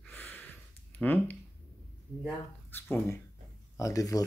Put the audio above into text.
Da. Spune adevărul.